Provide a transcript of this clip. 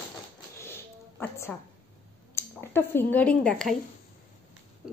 আচ্ছা, একটা ফিঙ্গারিং দেখাই।